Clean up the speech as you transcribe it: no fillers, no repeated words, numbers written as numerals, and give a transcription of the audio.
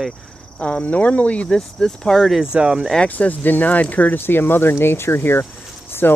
Normally this part is access denied courtesy of Mother Nature here. So.